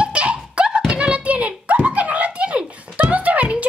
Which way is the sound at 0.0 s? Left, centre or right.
Right.